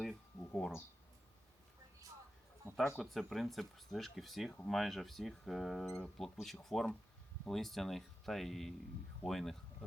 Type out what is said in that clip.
Вгору. Отак от це принцип стрижки всіх, майже всіх плакучих форм, листяних та і хвойних.